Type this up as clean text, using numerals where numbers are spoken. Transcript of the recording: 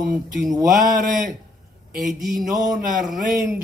Continuare e di non arrendersi.